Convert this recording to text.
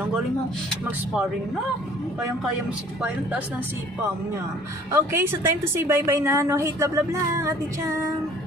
Ang galing mo mag-sparring na. Kayang-kaya mo sipa. Ang taas ng sipa mo niya. Okay, so time to say bye-bye na. No hate, love, love lang, Ate Cham.